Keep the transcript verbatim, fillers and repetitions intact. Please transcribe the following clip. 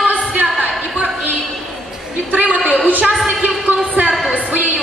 Свята і, і підтримати учасників концерту своєю.